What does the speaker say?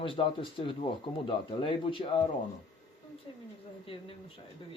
Дати з цих двох. Кому дати? Лейбу чи Аарону? Ну, це мені взагалі не внушає довіри.